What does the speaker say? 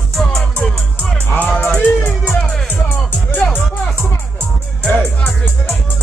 All right. Yo, pass the mic. Hey.